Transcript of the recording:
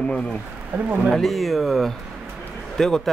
Ali toye.